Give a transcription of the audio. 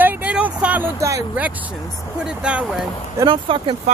They don't follow directions. Put it that way. They don't fucking follow.